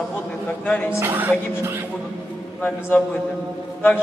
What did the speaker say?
Работы и так далее, и семьи погибших не будут нами забыты. Также